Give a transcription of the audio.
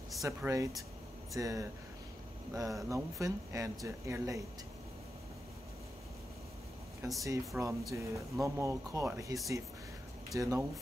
Separate the nonwoven and the airlaid. You can see from the normal core adhesive, the